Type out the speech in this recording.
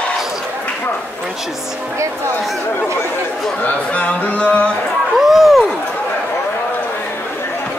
Winches. Get out. I found a love. Woo!